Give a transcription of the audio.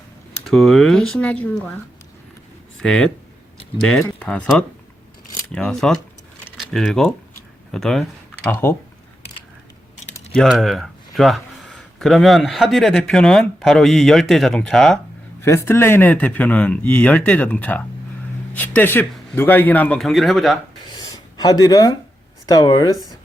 둘, 대신해 준 거야. 셋, 넷, 다섯, 여섯, 일곱, 여덟, 아홉, 열. 좋아. 그러면 핫휠의 대표는 바로 이 열대 자동차, 패스트레인의 대표는 이 열대 자동차. 10대 10 누가 이기나 한번 경기를 해보자. 핫휠은 스타워즈.